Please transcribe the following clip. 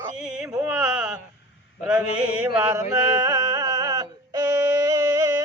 ભુવા રવિવારના એ.